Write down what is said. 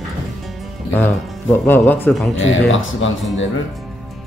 아, 왁스 방충제. 예, 왁스 방충제를.